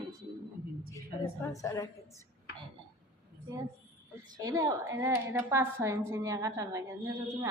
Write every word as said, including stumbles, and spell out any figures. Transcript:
এক ইঞ্চি, সাড়ে পাঁচ আর এক ইঞ্চি। ঠিক আছে, এটা এটা এটা পাঁচ ছয় ইঞ্চি নিয়ে কাটার লাগে, যেহেতু তুমি।